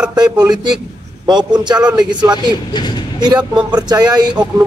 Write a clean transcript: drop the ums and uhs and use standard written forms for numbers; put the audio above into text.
Partai politik maupun calon legislatif tidak mempercayai oknum.